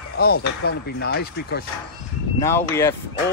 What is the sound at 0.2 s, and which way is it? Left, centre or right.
Speech, left.